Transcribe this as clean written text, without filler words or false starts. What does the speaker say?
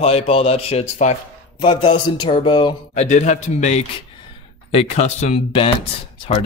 Pipe, all that shit's 5,000 turbo. I did have to make a custom bent. It's hard.